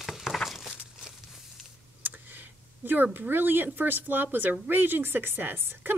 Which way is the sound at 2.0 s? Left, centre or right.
Right.